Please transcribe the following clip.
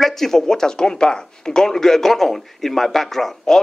Of what has gone on in my background. All